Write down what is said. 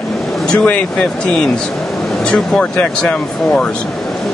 Two A15s, two Cortex M4s.